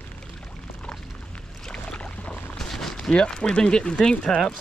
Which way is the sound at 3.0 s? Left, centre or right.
Centre.